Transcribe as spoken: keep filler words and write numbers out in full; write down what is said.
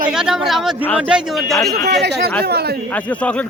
আমার আমার জীবনটাই জীবন। আজকে চকলেট।